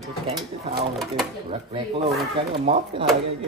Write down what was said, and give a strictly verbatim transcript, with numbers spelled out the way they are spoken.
Cái cắn cái thau là kêu lẹt lẹt luôn, cắn là móp cái thôi.